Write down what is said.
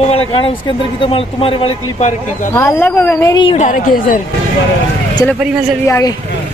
वो वाला गाना उसके अंदर भी तो तुम्हारे वाले क्लिप आ रखे हैं। हाँ लगभग मेरी ही उठा रखी है सर। चलो परिमल सर भी आगे।